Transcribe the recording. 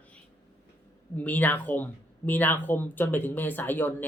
มีนาคมจนไปถึงเมษายน